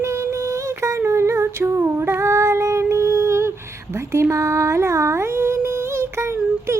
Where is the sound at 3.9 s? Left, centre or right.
Right.